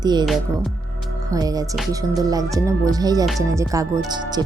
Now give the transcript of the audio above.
দিয়ে দেখো হয়ে গেছে, কি সুন্দর লাগছে না, বোঝাই যাচ্ছে না যে কাগজ।